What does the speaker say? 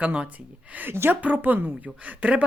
Нації. Я пропоную, треба.